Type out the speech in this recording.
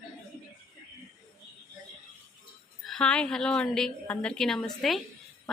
Hi hello అండి, అందరికీ నమస్తే.